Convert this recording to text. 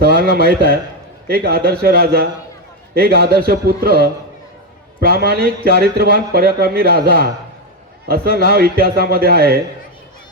सर्वांना माहीत आहे, एक आदर्श राजा, एक आदर्श पुत्र, प्रामाणिक, चारित्र्यवान, पराक्रमी राजा असं नाव इतिहासामध्ये आहे.